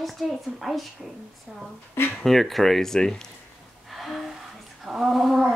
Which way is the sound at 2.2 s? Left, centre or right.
Centre.